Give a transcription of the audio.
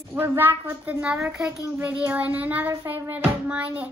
We're back with another cooking video and another favorite of mine.